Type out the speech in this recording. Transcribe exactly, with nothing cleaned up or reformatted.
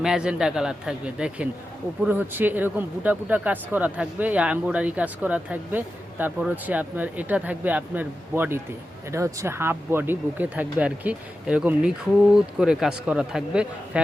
Magenta colour থাকবে। দেখেন উপরে হচ্ছে এরকম বুটা বুটা কাজ করা থাকবে, এমব্রয়ডারি কাজ করা থাকবে। তারপর হচ্ছে আপনার এটা থাকবে আপনার বডিতে, এটা হচ্ছে হাফ বডি, বুকে থাকবে আর কি, এরকম নিখুঁত করে কাজ করা থাকবে।